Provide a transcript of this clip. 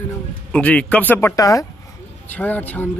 जी, कब से पट्टा है? 6/8/96।